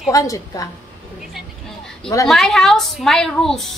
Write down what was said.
Kuan jud ka. Wala. My house, my rules.